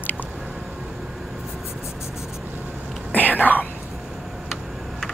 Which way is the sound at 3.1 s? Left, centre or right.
Left.